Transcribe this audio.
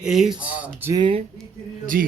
HJG।